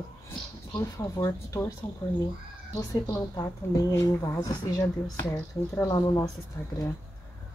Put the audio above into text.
Por favor, torçam por mim. Se você plantar também aí em vaso, se já deu certo, entra lá no nosso Instagram.